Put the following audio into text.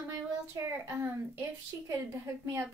My wheelchair, if she could hook me up